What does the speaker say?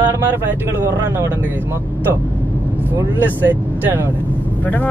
നാടന്മാരെ ഫ്ലാറ്റുകൾ കുറേ എണ്ണം അവിടെ ഉണ്ട് ഗൈസ്. മൊത്തം ഫുള്ള് സെറ്റാണ് അവിടെ. ഇവിടെ.